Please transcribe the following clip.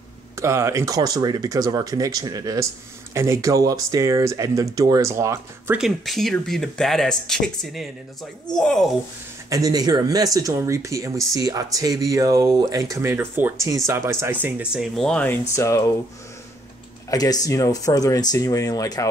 incarcerated because of our connection to this. And they go upstairs and the door is locked. Freaking Peter being a badass kicks it in and it's like, whoa. And then they hear a message on repeat and we see Octavio and Commander 14 side by side saying the same line. So I guess, you know, further insinuating like how